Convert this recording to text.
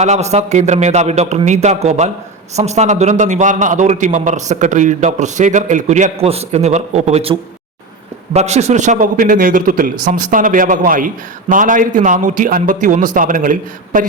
കാലാവസ്ഥാ കേന്ദ്രം മേധാവി ഡോക്ടർ നീത ഗോപാൽ, സംസ്ഥാന ദുരന്ത നിവാരണ authority member secretary doctor Shekhar L Kuriakose എന്നിവർ ഒപ്പുവെച്ചു. ഭക്ഷ്യസുരക്ഷാ വകുപ്പിന്റെ നേതൃത്വത്തിൽ സംസ്ഥാന വ്യാപകമായി 4451 സ്ഥാപനങ്ങളിൽ.